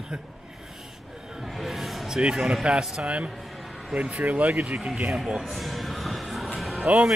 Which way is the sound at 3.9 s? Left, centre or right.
Right.